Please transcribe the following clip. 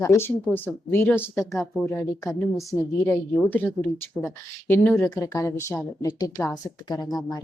దేశం కోసం వీరోచితంగా పోరాడి కన్నుమూసిన వీర యోధుల గురించి కూడా ఎన్నో రకరకాల విషయాలు నెట్టింట్లో ఆసక్తికరంగా మారాయి.